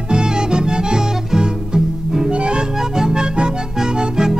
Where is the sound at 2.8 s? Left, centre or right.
Centre.